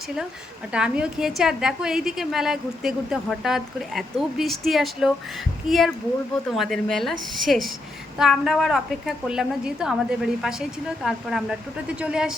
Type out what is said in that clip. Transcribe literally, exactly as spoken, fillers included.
ছিল, ওটা আমিও খেয়েছি। আর দেখো এইদিকে মেলায় ঘুরতে ঘুরতে হঠাৎ করে এত বৃষ্টি আসলো, কি আর বলবো তোমাদের, মেলা শেষ। তো আমরা আবার অপেক্ষা করলাম না, যেহেতু আমাদের বাড়ির পাশেই ছিল। তারপর আমরা টোটোতে চলে আসি।